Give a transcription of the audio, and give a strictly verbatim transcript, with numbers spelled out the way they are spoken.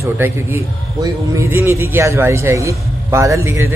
छोटा है क्योंकि कोई उम्मीद ही नहीं थी कि आज बारिश आएगी। बादल दिख रहे थे।